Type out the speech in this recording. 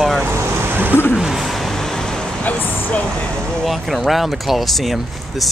I was so mad. We're walking around the Coliseum. This